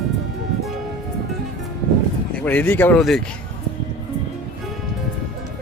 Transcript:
একবার এদিক আবার ওদিক।